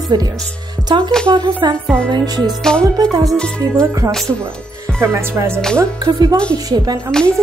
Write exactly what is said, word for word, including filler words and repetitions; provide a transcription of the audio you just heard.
Videos. Talking about her fan following, she is followed by thousands of people across the world. Her mesmerizing look, curvy body shape, and amazing